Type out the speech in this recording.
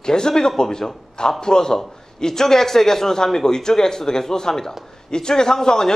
계수비교법이죠. 다 풀어서 이쪽에 x의 개수는 3이고 이쪽에 x도 개수도 3이다. 이쪽에 상수항은